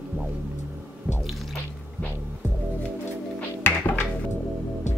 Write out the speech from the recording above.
(no speech)